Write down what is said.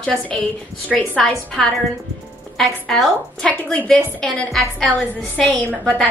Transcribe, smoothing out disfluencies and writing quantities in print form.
Just a straight size pattern XL. Technically this and an XL is the same, but that